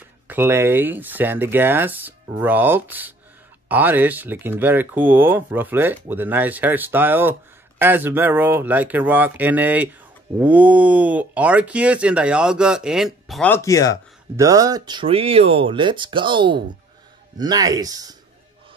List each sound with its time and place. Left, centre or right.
0.3 s speech: centre
14.3 s speech: centre